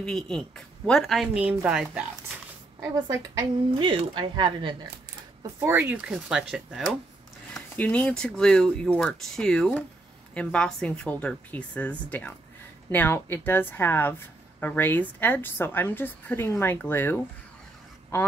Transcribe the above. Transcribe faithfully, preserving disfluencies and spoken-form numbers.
V ink. What I mean by that, I was like, I knew I had it in there. Before you can fletch it though, you need to glue your two embossing folder pieces down. Now it does have a raised edge, so I'm just putting my glue on.